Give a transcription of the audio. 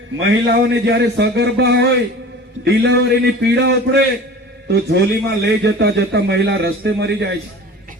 મહિલાઓને જ્યારે સગર્ભા હોય, ડિલિવરીની પીડા ઉપડે તો ઝોલીમાં લઈ જતા જતા મહિલા રસ્તે મરી જાય છે.